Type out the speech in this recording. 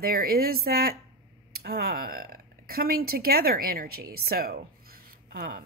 There is that coming together energy. So